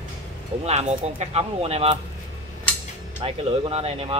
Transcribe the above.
Cũng là một con cắt ống luôn anh em ơi. Đây cái lưỡi của nó đây anh em ơi.